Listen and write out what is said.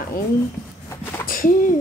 Two.